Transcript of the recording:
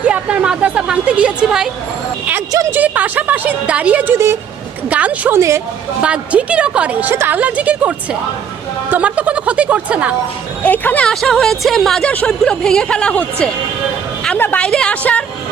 কি আপনার মাদ্রাসা ভাঙতে গিয়েছি ভাই? একজন যদি পাশাপাশি দাঁড়িয়ে যদি গান শোনে বা জিকিরও করে, সে তো আল্লাহর জিকির করছে, তোমার তো কোনো ক্ষতি করছে না। এখানে আসা হয়েছে, মাজার শরীফগুলো ভেঙে ফেলা হচ্ছে। আমরা বাইরে আসার